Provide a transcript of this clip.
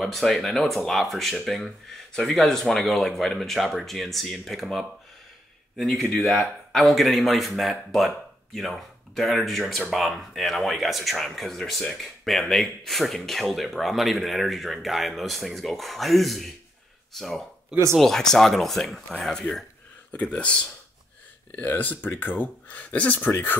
Website, and I know it's a lot for shipping. So if you guys just want to go to like Vitamin Shoppe or GNC and pick them up, then you could do that. I won't get any money from that, but you know, their energy drinks are bomb, and I want you guys to try them because they're sick. Man, they freaking killed it, bro. I'm not even an energy drink guy, and those things go crazy. So look at this little hexagonal thing I have here. Look at this. Yeah, this is pretty cool. This is pretty cool.